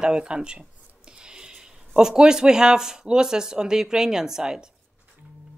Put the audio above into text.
Our country. Of course, we have losses on the Ukrainian side.